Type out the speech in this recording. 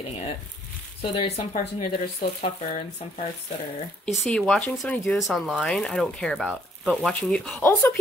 It. So there's some parts in here that are still tougher and some parts that are... You see, watching somebody do this online, I don't care about. But watching you... Also,